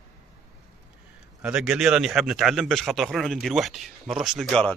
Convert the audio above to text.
هذا قال لي راني حاب نتعلم باش خاطر أخرى نعود ندير وحدي، ما نروحش للكراج.